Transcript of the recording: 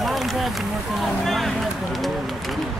Line drives I'm working on. Line drive's gonna go.